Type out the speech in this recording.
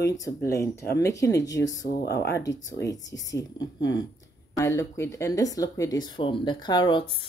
Going to blend. I'm making a juice, so I'll add it to it, you see. My liquid, and this liquid is from the carrots.